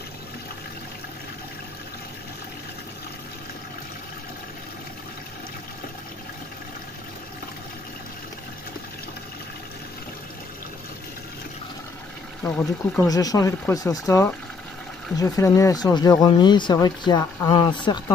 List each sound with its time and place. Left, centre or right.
12.4 s speech: centre